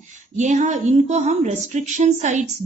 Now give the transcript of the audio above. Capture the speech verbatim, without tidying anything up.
ये हाँ, इनको हम रेस्ट्रिक्शन साइट्स।